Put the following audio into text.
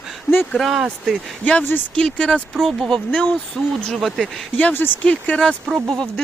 не красти, я вже скільки раз пробував не осуджувати, я вже скільки раз пробував.